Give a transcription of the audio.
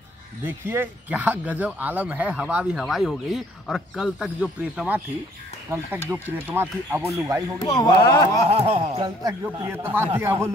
देखिए क्या गजब आलम है, हवा भी हवाई हो गई। और कल तक जो प्रियतमा थी, कल तक जो प्रियतमा थी अब वो लुगाई हो गई। कल तक जो प्रियतमा थी अब वो।